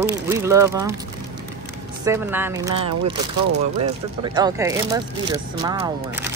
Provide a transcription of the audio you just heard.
We love them. $7.99 with the card. Where's the three? Okay, it must be the small one.